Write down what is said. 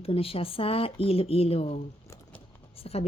Ito na siya sa Iloilo. Sa kabila.